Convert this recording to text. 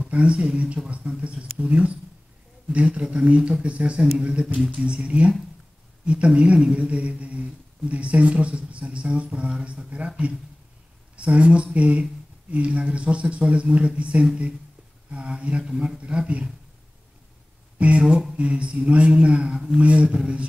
Importancia y han hecho bastantes estudios del tratamiento que se hace a nivel de penitenciaría y también a nivel de centros especializados para dar esta terapia. Sabemos que el agresor sexual es muy reticente a ir a tomar terapia, pero si no hay un medio de prevención,